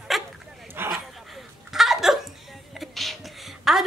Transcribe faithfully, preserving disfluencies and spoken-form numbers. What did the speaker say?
Adụ.